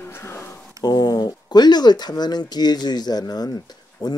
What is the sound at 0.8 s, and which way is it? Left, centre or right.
Speech, left.